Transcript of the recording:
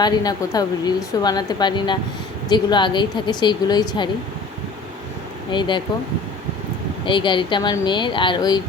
পারি না, কোথাও রিলসও বানাতে পারি না, যেগুলো আগেই থাকে সেইগুলোই ছাড়ি। এই দেখো, এই গাড়িটা আমার মেয়ের, আর ওই।